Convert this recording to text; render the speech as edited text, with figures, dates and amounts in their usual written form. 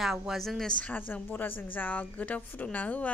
आब'आ जोंनो साहाजों बराजों जा गोथाव फुदुंना होबाय।